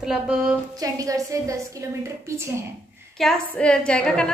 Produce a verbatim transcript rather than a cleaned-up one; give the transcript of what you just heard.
मतलब चंडीगढ़ से दस किलोमीटर पीछे है। क्या जगह का नाम?